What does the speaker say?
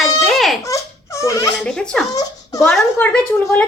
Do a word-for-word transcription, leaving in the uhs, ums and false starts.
লাগবে, পড়বে না, দেখেছো? গরম করবে চুলগুলো।